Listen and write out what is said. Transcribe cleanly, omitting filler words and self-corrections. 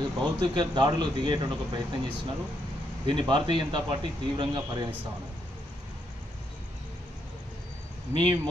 భౌతిక దాడులకు దిగేటువంటి ఒక ప్రయత్నం చేస్తున్నారు. దీన్ని భారతీయ జనతా పార్టీ తీవ్రంగా పరిగణిస్తా ఉన్నారు. మీ